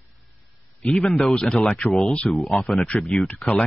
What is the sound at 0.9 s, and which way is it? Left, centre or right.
Speech, centre.